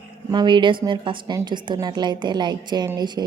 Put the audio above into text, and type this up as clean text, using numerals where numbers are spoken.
మా వీడియోస్ మీరు first time చూస్తున్నట్లయితే లైక్ చేయండి, షేర్.